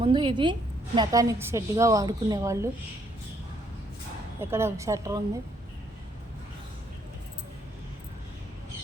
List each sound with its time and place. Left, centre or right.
0.0 s a woman's voice: centre
4.4 s a woman's voice: centre